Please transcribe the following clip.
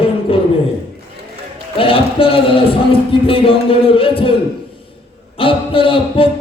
করবে। তাই আপনারা যারা সাংস্কৃতিক অঙ্গনে রয়েছেন, আপনারা।